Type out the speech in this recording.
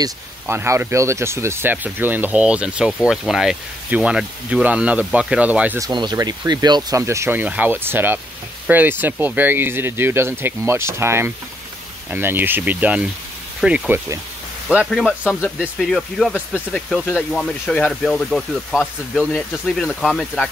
On how to build it, just through the steps of drilling the holes and so forth when I do want to do it on another bucket. Otherwise, this one was already pre-built, so I'm just showing you how it's set up. Fairly simple, very easy to do, doesn't take much time, and then you should be done pretty quickly. Well, that pretty much sums up this video. If you do have a specific filter that you want me to show you how to build or go through the process of building it, just leave it in the comments and I